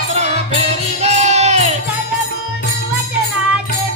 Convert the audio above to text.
फेरिले. सद्गुरु वचनाचे.